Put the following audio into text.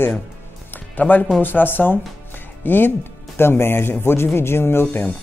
Trabalho com ilustração e também vou dividindo meu tempo.